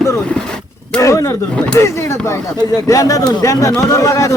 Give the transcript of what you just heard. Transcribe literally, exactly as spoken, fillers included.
ধরুন ধরুন আর ধরুন ভাই। এই যে এটা ভাই, এটা। দেন দা ধরুন, দেন দা, নজর লাগাই।